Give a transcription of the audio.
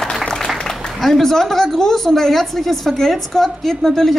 Ein besonderer Gruß und ein herzliches Vergelt's Gott geht natürlich